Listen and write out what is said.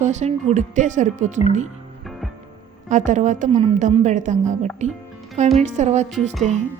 ఉడికితే సరిపోతుంది. ఆ తర్వాత మనం దమ్ పెడతాం కాబట్టి 5 మినిట్స్ తర్వాత చూస్తే.